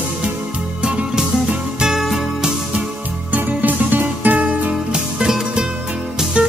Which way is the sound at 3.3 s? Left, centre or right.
Right.